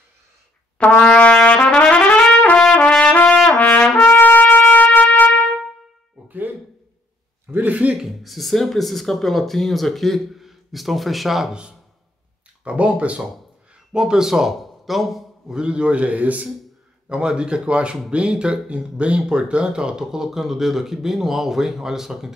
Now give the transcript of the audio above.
Ok? Verifiquem se sempre esses capelotinhos aqui estão fechados. Tá bom, pessoal? Bom, pessoal, então o vídeo de hoje é esse. É uma dica que eu acho bem, bem importante. Ó, tô colocando o dedo aqui bem no alvo, hein? Olha só que